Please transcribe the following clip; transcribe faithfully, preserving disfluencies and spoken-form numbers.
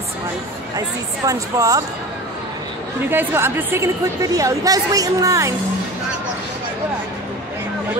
This one. I see SpongeBob. Can you guys go? I'm just taking a quick video. You guys wait in line.